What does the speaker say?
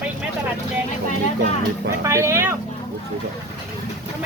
ไปอีกไหมตลาดดินแดงไม่ไป มีกล่องมีฝา ไปแล้ว ยูทูบอะ